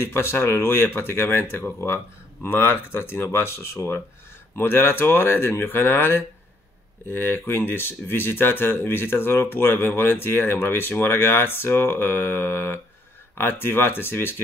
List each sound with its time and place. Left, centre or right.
0.0 s speech: left